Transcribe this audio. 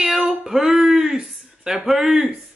You. Peace. Say peace.